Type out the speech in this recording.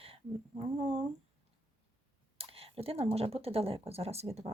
Ну, людина може бути далеко зараз від вас.